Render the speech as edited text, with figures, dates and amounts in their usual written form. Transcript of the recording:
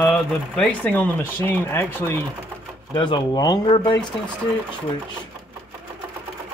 The basting on the machine actually does a longer basting stitch, which